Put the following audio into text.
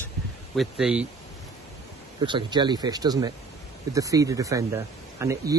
With the, looks like a jellyfish, doesn't it? With the feeder defender, and it